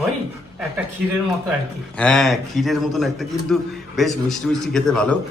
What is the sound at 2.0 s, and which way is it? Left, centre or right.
A man's voice, centre.